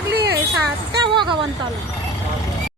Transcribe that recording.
Sa te ಹೋಗವಂತಲ್ಲ.